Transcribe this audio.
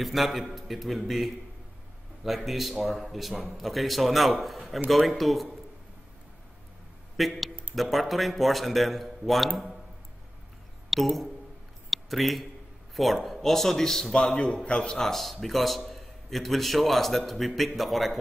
If not, it will be like this or this one. Okay, so now I'm going to pick the part to reinforce and then 1, 2, 3, 4. Also, this value helps us because it will show us that we picked the correct